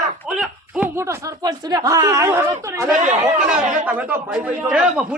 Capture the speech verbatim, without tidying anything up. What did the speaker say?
ઓલે, હું મોટો સરપંચ છું લ્યા. તું મને ઓળખતો નહીં. અલે બેહો કલે, અલે તમે તો ભાઈ ભાઈ છો. એ મફુ.